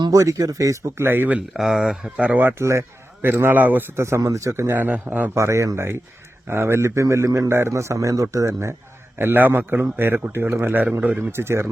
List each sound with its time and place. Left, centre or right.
0.2 s a man's voice: right
0.9 s a man's voice: right
1.5 s speech: centre
1.8 s speech: centre
2.6 s a man's voice: right
3.9 s a man's voice: right
4.8 s speech: right
5.3 s a man's voice: right
7.7 s a man's voice: right
9.1 s a man's voice: right
11.3 s a man's voice: right